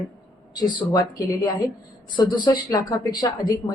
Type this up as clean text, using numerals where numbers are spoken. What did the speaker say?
ची सुरुवात केलेली आहे. 67 लाखापेक्षा अधिक.